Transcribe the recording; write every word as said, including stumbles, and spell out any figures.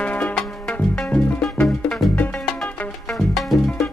(no speech)